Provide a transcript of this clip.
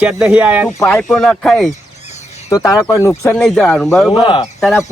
જ નહીં આયા. તું પાઇપો ના ખાઈ તો તારા કોઈ નુકસાન નહીં જવાનું, બરોબર? હોવે. તારા.